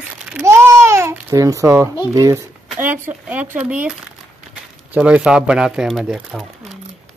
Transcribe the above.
320। 120। चलो हिसाब बनाते हैं, मैं देखता हूँ।